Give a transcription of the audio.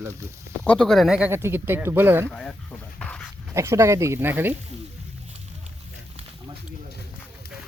কত করে নেয় কাকা টিকিটটা একটু বলে দেন। 100 টাকা। 100 টাকায় টিকিট না খালি?